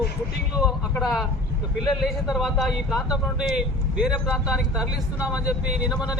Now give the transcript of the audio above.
పుట్టింగ్లు అక్కడ పిల్లలు లేచిన తర్వాత ఈ ప్రాంతం నుండి వేరే ప్రాంతానికి తరలిస్తున్నామని చెప్పి నిన్న మొన్న.